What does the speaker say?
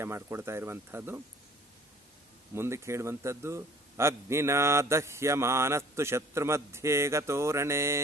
ಮಾಡಿಕೊಡ್ತಾ ಇರುವಂಥದ್ದು. ಮುಂದಕ್ಕೆ ಹೇಳುವಂಥದ್ದು, ಅಗ್ನಿನಾ ದಹ್ಯಮಾನಸ್ತು ಶತ್ರು ಮಧ್ಯೆ ಗತೋರಣೆ.